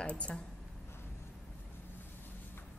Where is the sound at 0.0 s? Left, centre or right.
Left.